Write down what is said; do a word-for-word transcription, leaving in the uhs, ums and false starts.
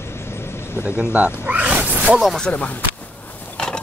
Sudah gentar. Allahumma sholli Muhammad.